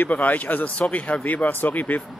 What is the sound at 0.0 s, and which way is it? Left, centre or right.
Speech, left.